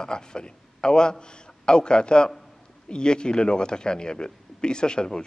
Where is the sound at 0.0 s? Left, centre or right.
Centre.